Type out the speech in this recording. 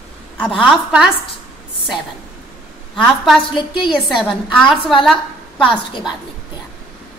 अब 7:30, half past लिख के ये 7 आवर्स वाला पास्ट के बाद लिखते हैं।